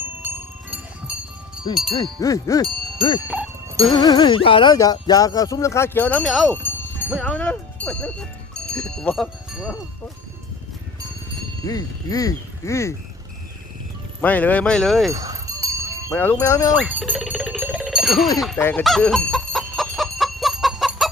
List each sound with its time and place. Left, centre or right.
1.7 s speech: centre
3.2 s speech: centre
3.9 s speech: centre
11.6 s speech: centre
14.2 s speech: centre
15.1 s speech: centre
16.0 s speech: centre
16.7 s music: centre
18.5 s chicken: centre